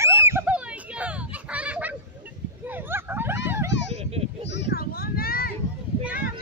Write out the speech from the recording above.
Oh my God.